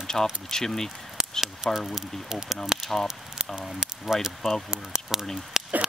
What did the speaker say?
Top of the chimney, so the fire wouldn't be open on the top, right above where it's burning.